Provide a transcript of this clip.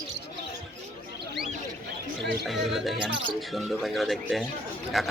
এই যে পাখিগুলো দেখেন, খুবই সুন্দর পাখিগুলো দেখতে। কাকা।